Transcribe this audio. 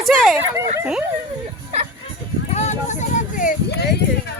হুম?